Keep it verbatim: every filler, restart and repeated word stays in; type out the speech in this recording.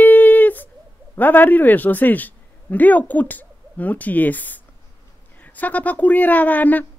Vavariro yezvose izvi ndeyokuti muti yes. Saka pakurera vana.